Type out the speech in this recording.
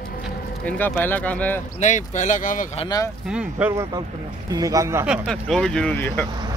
इनका पहला काम है, नहीं पहला काम है खाना, फिर वर्कआउट करना, निकालना, वो भी जरूरी है।